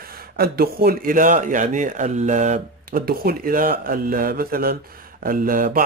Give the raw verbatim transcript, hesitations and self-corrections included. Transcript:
الدخول إلى يعني الدخول إلى مثلا بعض.